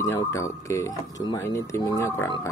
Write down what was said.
Udah oke, cuma ini timingnya kurang.